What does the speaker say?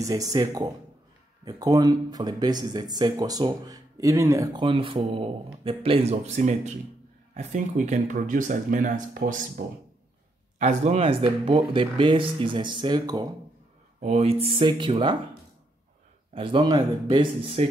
A circle. The cone for the base is a circle. So even a cone for the planes of symmetry, I think we can produce as many as possible. As long as the base is a circle or it's circular, as long as the base is